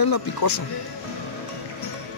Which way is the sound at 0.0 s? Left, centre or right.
Left.